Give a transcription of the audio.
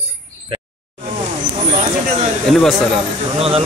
ఎన్ని బస్తాలు? 200.